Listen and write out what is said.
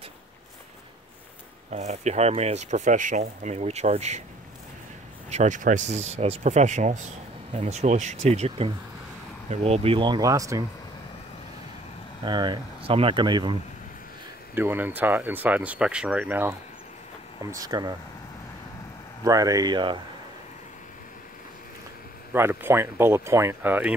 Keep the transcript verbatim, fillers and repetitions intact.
Uh, if you hire me as a professional, I mean, we charge charge prices as professionals, and it's really strategic, and it will be long lasting. All right, so I'm not gonna even do an inside inspection right now. I'm just gonna write a uh, write a point, bullet point uh, email.